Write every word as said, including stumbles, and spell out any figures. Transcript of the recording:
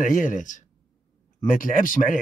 العيالات، ما تلعبش مع.